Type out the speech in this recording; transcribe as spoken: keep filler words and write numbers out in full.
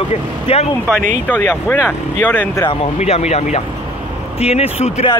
Te hago un paneíto de afuera y ahora entramos. Mira, mira, mira. Tiene su